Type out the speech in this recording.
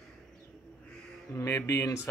Maybe in.